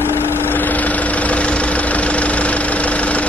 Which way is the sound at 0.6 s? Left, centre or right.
Left.